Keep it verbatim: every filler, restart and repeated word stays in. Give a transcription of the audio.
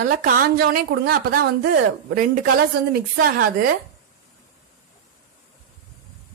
நல்லா காஞ்சோனே கொடுங்க, அப்பதான் வந்து ரெண்டு கலர்ஸ் வந்து மிக்ஸ் ஆகாது.